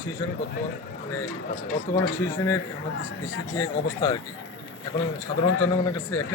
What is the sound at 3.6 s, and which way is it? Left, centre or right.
Speech, centre.